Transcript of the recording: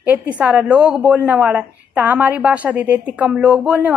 इतनी सारा लोग बोलने वाला, तो हमारी भाषा दी तो इतनी कम लोग बोलने।